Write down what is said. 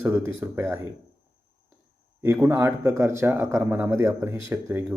37 रुपये आहे. एकूण 8 प्रकारच्या आकारमानामध्ये आपण हे शेततळे घेऊ.